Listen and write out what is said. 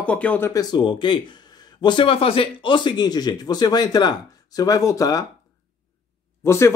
Qualquer outra pessoa, ok? Você vai fazer o seguinte, gente. Você vai entrar, você vai voltar, você